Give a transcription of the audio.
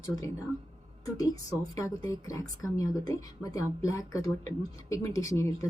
ಹಚ್ಚೋದ್ರಿಂದ ತುಟಿ ಸಾಫ್ಟ್ ಆಗುತ್ತೆ, ಕ್ರ್ಯಾಕ್ಸ್ ಕಮ್ಮಿ ಆಗುತ್ತೆ ಮತ್ತು ಆ ಬ್ಲ್ಯಾಕ್ ಅಥವಾ ಪಿಗ್ಮೆಂಟೇಷನ್ ಏನಿರುತ್ತೆ.